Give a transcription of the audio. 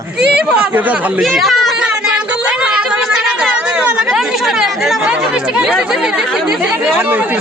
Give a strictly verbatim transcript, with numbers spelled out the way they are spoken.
এটা ঝাল লেগে।